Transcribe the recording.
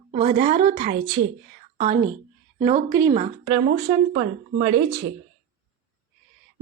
વધારો થાય છે અને નોકરીમાં પ્રમોશન પણ મળે છે.